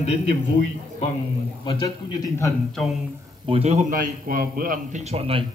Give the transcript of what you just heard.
Đến niềm vui bằng vật chất cũng như tinh thần trong buổi tối hôm nay qua bữa ăn thịnh soạn này.